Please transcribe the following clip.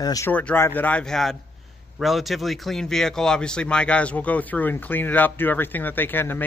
And a short drive that I've had, relatively clean vehicle. Obviously, my guys will go through and clean it up, do everything that they can to make